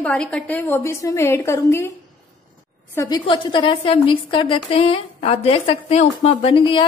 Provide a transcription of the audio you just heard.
बारीक कटे वो भी इसमें मैं ऐड करूंगी। सभी को अच्छी तरह से हम मिक्स कर देते हैं। आप देख सकते हैं उपमा बन गया।